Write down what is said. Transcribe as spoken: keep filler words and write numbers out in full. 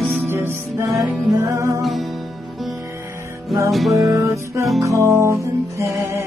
Just not enough. My words were cold and.